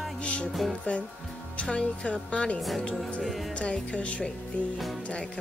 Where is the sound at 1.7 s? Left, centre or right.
Left.